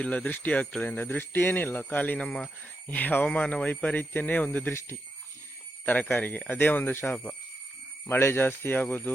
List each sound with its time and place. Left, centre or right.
0.0 s speech: left
2.1 s speech: centre
2.9 s speech: left
5.8 s speech: left
8.2 s speech: left